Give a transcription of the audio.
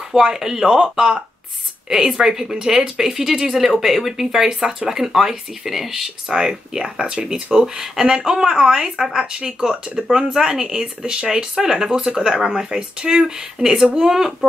quite a lot, but it is very pigmented. But if you did use a little bit, it would be very subtle, like an icy finish. So yeah, that's really beautiful. And then on my eyes, I've actually got the bronzer, and it is the shade Solar. And I've also got that around my face too. And it is a warm